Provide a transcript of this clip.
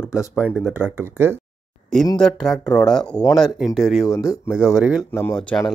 ஒரு plus point இந்த டிராக்டருக்கு. இந்த டிராக்டரோட ஓனர் இன்டர்வியூ வந்து மிக விரைவில் நம்ம சேனல்.